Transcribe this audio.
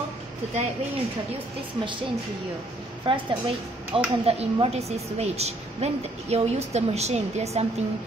Today we introduce this machine to you. First, we open the emergency switch. When you use the machine, there's something.